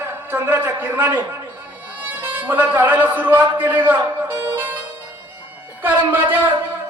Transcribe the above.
चंद्राच्या किरणाने मला जाळायला सुरुवात केली ग, कारण माझ्या.